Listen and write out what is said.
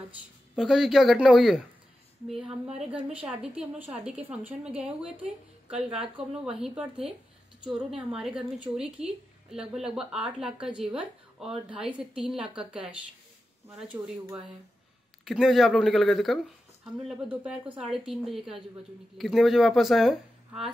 प्रकाश जी, क्या घटना हुई है? हमारे घर में शादी थी, हम लोग शादी के फंक्शन में गए हुए थे। कल रात को हम लोग वहीं पर थे तो चोरों ने हमारे घर में चोरी की। लगभग लगभग 8 लाख का जेवर और 2.5 से 3 लाख का कैश हमारा चोरी हुआ है। कितने बजे आप लोग निकल गए थे कल? हम लोग लगभग दोपहर को 3:30 बजे के आजू बाजू निकले। कितने बजे वापस आए हैं? हाँ।